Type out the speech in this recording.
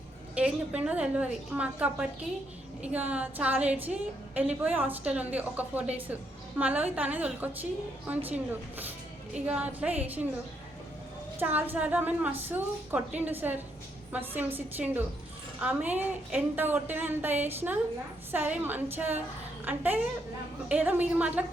ఏం చెప్పిండో తెలియదు. మా అక్క అప్పటికి ఇక చాలా ఏడ్చి వెళ్ళిపోయి హాస్పిటల్ ఉంది ఒక 4 డేస్. మళ్ళీ తనే తొలుకొచ్చి ఉంచిండు. ఇక అట్లా చేసిండు. చాలాసార్లు ఆమెను మస్తు కొట్టిండు సార్, మస్తు హింసించిండు. ఆమె ఎంత కొట్టినా ఎంత చేసినా సరే మంచిగా అంటే ఏదో మీది మాటలకు.